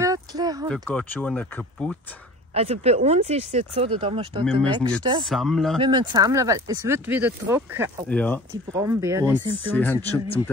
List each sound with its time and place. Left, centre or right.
0.0 s a sound: centre
0.7 s speech: centre
2.5 s speech: centre
5.2 s speech: centre
5.8 s speech: centre
8.7 s speech: centre
9.7 s speech: centre